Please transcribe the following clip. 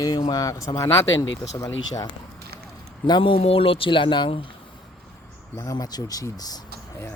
Yung mga kasamahan natin dito sa Malaysia, namumulot sila ng mga matured seeds. Ayan.